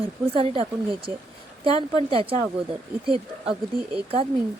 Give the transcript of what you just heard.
भरपूर सारी टाकून घ्यायची आहे. पण त्याच्या अगोदर इथे अगदी एकाच मिनिट.